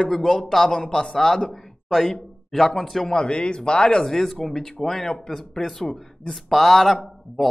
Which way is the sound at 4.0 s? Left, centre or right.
Centre.